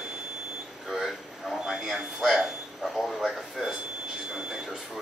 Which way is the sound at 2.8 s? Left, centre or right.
Centre.